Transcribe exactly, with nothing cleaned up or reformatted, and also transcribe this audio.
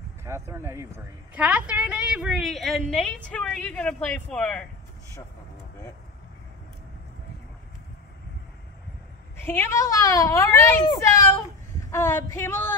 Catherine Avery. Catherine Avery. And Nate, who are you going to play for? Shuffle a little bit. Pamela. All right, so uh, Pamela.